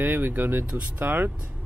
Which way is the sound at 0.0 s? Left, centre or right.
Right.